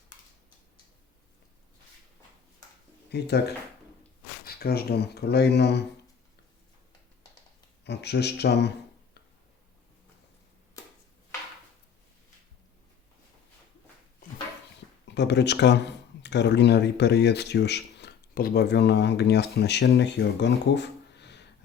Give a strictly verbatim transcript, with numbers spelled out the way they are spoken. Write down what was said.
I tak z każdą kolejną oczyszczam. Papryczka Carolina Reaper jest już pozbawiona gniazd nasiennych i ogonków.